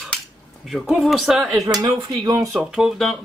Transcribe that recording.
Je couvre ça et je le mets au frigo. On se retrouve dans